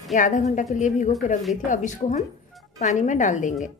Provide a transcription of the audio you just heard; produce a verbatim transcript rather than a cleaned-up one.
ये आधा घंटा के लिए भिगो के रख दी थी। अब इसको हम पानी में डाल देंगे।